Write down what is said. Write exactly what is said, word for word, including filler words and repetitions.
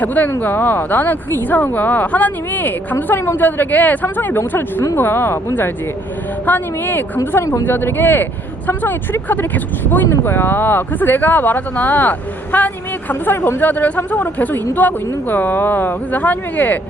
달고 다니는 거야. 나는 그게 이상한 거야. 하나님이 강도살인 범죄자들에게 삼성의 명찰을 주는 거야. 뭔지 알지? 하나님이 강도살인 범죄자들에게 삼성의 출입카드를 계속 주고 있는 거야. 그래서 내가 말하잖아. 하나님이 강도살인 범죄자들을 삼성으로 계속 인도하고 있는 거야. 그래서 하나님에게.